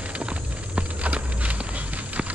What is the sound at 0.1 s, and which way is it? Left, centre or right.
Walk, right.